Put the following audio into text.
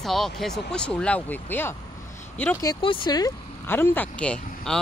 계속 꽃이 올라오고 있고요. 이렇게 꽃을 아름답게.